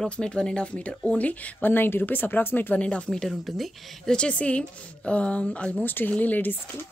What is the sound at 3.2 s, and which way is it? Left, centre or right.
Speech, centre.